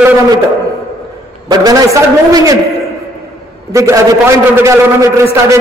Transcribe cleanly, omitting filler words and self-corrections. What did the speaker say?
Galvanometer. But when I start moving it, the point of the galvanometer is started.